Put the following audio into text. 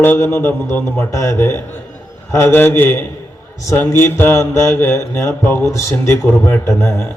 ಒಳಗನು ನಮ್ಮದೊಂದು ಮಠ ಇದೆ. ಹಾಗಾಗಿ ಸಂಗೀತ ಅಂದಾಗ ನೆನಪಾಗೋದು ಸಿಂಧಿ ಕುರುಬೇಟನ.